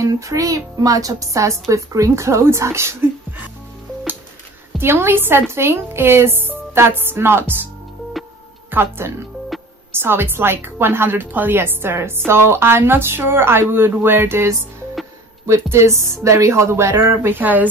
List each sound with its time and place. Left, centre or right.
0.0 s a woman's voice: right
4.7 s a woman's voice: right
8.6 s a woman's voice: right